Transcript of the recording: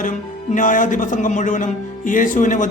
ന്യായാധിപ സംഘം മുഴുവനും യേശുവിനെ.